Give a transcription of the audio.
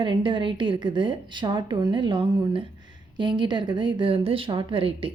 ரெண்டு வெரைட்டி இருக்குது, ஷார்ட் ஒன்று, லாங் ஒன்று. என்கிட்ட இருக்குது இது வந்து ஷார்ட் வெரைட்டி.